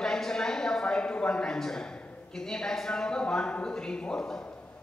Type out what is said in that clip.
Time चलाएं या 5 to 1 time चलाएं, कितने टाइम्स रन होगा? 1 2 3 4 5।